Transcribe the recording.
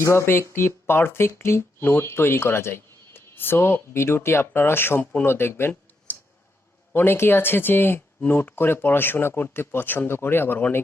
কিভাবে একটি perfectly note তৈরি করা যায়। সো ভিডিওটি আপনারা সম্পূর্ণ দেখবেন। অনেকেই আছে যে নোট করে পড়াশোনা করতে পছন্দ করে, আবার অনেক।